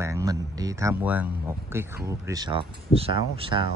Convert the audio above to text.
Bạn mình đi tham quan một cái khu resort 6 sao.